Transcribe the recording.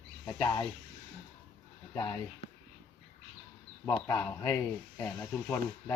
กระจาย บอกกล่าวให้แก่ละชุมชนได้